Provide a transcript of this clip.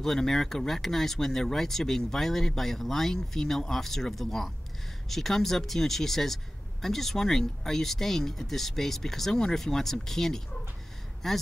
In America recognize when their rights are being violated by a lying female officer of the law. She comes up to you and she says, "I'm just wondering, are you staying at this space because I wonder if you want some candy?" As